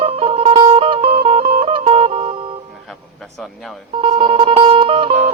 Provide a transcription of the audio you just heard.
นะครับผมก็ซ่อนเหย้าเลยซอนลา